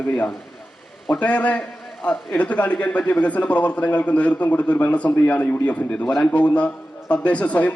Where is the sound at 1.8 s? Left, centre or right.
Centre.